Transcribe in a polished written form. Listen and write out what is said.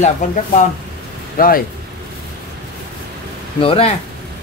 Là vân carbon. Rồi ngửa ra.